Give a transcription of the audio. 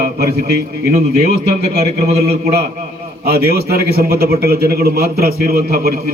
ಪರಿಸ್ಥಿತಿ. ಇನ್ನೊಂದು ದೇವಸ್ಥಾನದ ಕಾರ್ಯಕ್ರಮದಲ್ಲೂ ಕೂಡ ಆ ದೇವಸ್ಥಾನಕ್ಕೆ ಸಂಬಂಧಪಟ್ಟ ಜನಗಳು ಮಾತ್ರ ಸೇರುವಂತಹ ಪರಿಸ್ಥಿತಿ.